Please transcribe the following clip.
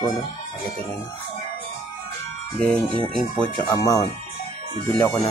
Ko, no? Makita nyo na. Then, yung input, yung amount. Bibili ako ng